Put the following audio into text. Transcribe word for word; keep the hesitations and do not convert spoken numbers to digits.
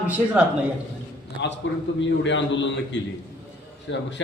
विषयच राहत नाही या ठिकाणी. आजपर्यंत मी एवढी आंदोलनं केली. श-